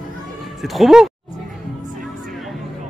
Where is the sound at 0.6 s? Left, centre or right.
Centre.